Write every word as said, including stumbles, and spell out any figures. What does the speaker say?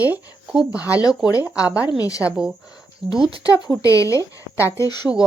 খুব ভালো করে আবার মেশাবো। দুধটা ফুটে এলে তাতে সুগন্ধ।